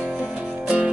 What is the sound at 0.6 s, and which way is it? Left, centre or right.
Music, centre.